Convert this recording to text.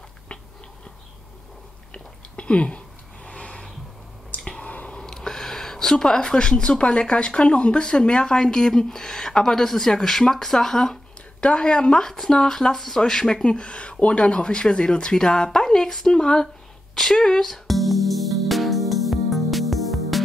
Super erfrischend, super lecker. Ich könnte noch ein bisschen mehr reingeben, aber das ist ja Geschmackssache. Daher macht's nach, lasst es euch schmecken und dann hoffe ich, wir sehen uns wieder beim nächsten Mal. Tschüss!